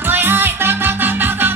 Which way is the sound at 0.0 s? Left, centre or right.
Right.